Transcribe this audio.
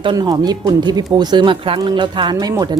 ต้นหอมญี่ปุ่นที่พี่ปูซื้อมาครั้งนึงแล้วทานไม่หมด